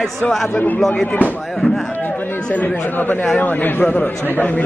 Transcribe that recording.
सो आजको ब्लग यति नै भयो होइन। हामी पनि सेलिब्रेसनमा पनि आयौँ अनि ब्रदरहरूसँग पनि।